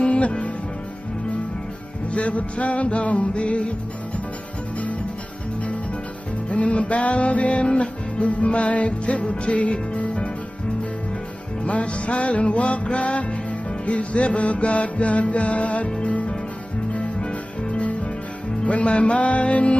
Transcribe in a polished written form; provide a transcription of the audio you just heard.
Is ever turned on thee, and in the battle den of my activity, my silent war cry is ever God, God, God. When my mind